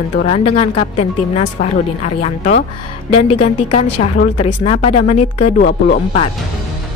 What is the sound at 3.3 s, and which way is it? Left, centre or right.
Speech, centre.